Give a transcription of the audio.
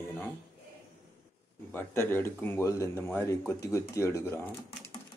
Butter எடுக்கும்போது இந்த மாதிரி கொத்தி கொத்தி எடுக்கிறோம்.